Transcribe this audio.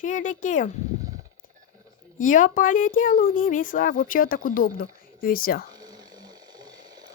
Челики. Я полетел у небеса. Вообще так удобно. Дивіться.